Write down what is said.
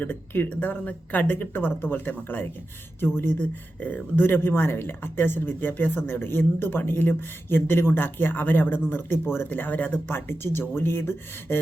എന്താ പറയുന്നത്, കടുകിട്ട് വറുത്ത പോലത്തെ മക്കളായിരിക്കും. ജോലി ചെയ്ത് ദുരഭിമാനമില്ല, അത്യാവശ്യം വിദ്യാഭ്യാസം നേടും. എന്ത് പണിയിലും എന്തിലും കൊണ്ടാക്കിയാൽ അവരവിടെ നിന്ന് നിർത്തിപ്പോരത്തില്ല. അവരത് പഠിച്ച് ജോലി ചെയ്ത്.